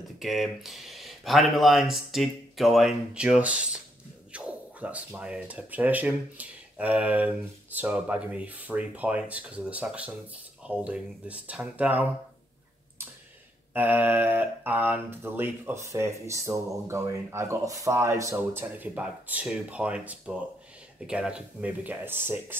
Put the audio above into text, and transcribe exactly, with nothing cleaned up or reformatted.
The game. Behind enemy lines did go in just, that's my interpretation. Um, so bagging me three points because of the Sacrosanct holding this tank down. Uh, and the leap of faith is still ongoing. I've got a five, so I would technically bag two points, but again, I could maybe get a six.